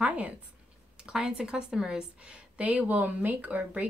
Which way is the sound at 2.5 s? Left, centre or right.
Right.